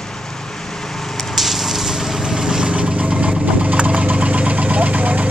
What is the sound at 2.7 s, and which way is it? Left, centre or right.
Engine, right.